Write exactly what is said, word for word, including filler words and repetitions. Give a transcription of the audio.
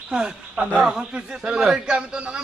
এখন তুই যে মারে আমি তো নামে।